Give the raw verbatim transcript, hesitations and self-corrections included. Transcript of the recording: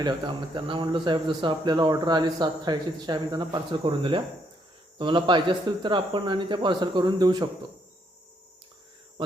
होत्या. मग त्यांना म्हटलं, साहेब, जसं आपल्याला ऑर्डर आली सात थाळीची, तशी आम्ही त्यांना पार्सल करून दिल्या. तुम्हाला पाहिजे असतील तर आपण आणि त्या पार्सल करून देऊ शकतो. मग.